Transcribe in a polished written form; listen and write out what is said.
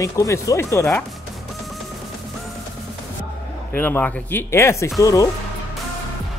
Começou a estourar. Vendo a marca aqui. Essa estourou.